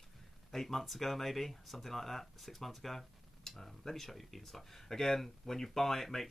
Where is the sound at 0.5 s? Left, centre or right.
Centre.